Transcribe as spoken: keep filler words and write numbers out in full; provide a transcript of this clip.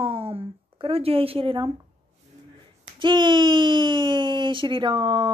करो जय श्री राम, जय श्री राम।